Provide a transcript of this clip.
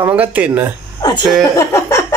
کھاواں گا تن۔ تے۔